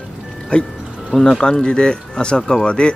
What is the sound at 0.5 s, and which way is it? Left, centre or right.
Speech, left.